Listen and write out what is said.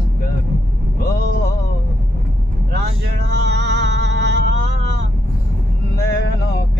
करूं ओ रांझणा नैनों।